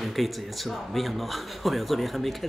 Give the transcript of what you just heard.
可以直接吃了，没想到外表这边还没开。